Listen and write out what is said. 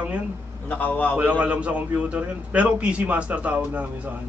Lang yan. Nakawawa. Walang alam sa computer yan. Pero PC Master tawag namin sa kanya.